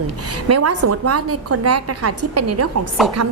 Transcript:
ไม่ว่าสมมติว่าในคนแรกนะคะที่เป็นในเรื่องของสีคล้ำ